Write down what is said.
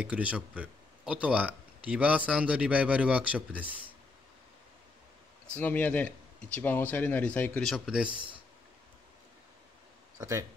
イクルショップ、音はリバースリバイバルワークショップです。宇都宮で一番おしゃれなリサイクルショップです。さて、